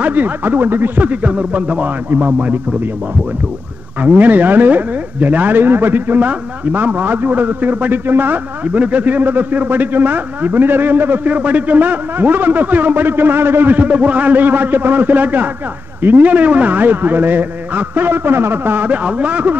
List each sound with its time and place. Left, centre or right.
0.0 s a man's voice: right
4.0 s a man's voice: right
8.7 s a man's voice: right
18.9 s a man's voice: right